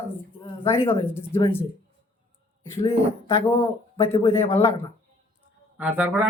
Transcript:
চাকরি করে ডিফেন্সে। অ্যাকচুয়ালি তাকেও বাড়িতে বই থেকে ভালো লাগে না। আর তারপরে।